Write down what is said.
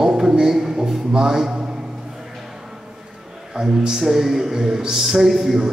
Opening of my, I would say, savior.